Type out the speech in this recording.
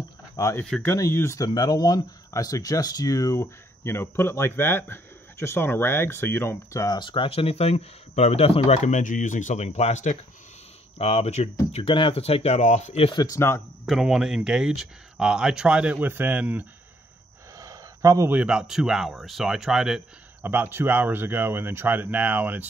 If you're going to use the metal one, I suggest you put it like that, just on a rag so you don't scratch anything. But I would definitely recommend you using something plastic. But you're going to have to take that off if it's not going to want to engage. I tried it within probably about 2 hours. So I tried it about 2 hours ago and then tried it now, and it's